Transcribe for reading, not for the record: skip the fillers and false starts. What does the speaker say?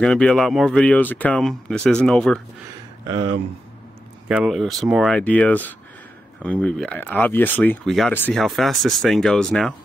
Going to be a lot more videos to come. This isn't over. Got some more ideas. I mean, obviously, we got to see how fast this thing goes now.